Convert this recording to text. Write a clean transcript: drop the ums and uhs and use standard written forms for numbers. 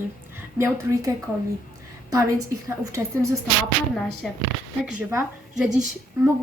Miał trójkę koni. Pamięć ich na ówczesnym została Parnasie tak żywa, że dziś mógł.